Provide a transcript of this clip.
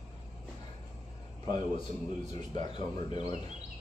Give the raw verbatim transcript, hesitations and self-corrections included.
Probably what some losers back home are doing.